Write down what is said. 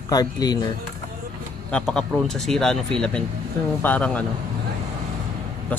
Carb cleaner. Napaka-prone sa sira ng filament. Ito yung parang ano,